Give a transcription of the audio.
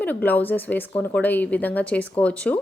మీరు గ్లౌజెస్ వేసుకొని కూడా ఈ విధంగా చేసుకోవచ్చు.